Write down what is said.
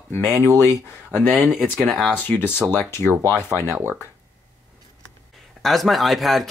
Manually, and then it's going to ask you to select your Wi-Fi network. As my iPad